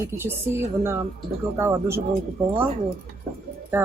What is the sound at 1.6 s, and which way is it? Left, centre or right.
Speech, centre.